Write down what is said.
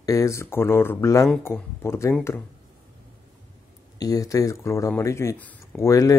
Es color blanco por dentro y este es color amarillo y huele.